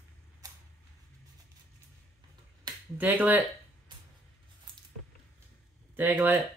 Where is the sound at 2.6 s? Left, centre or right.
Centre.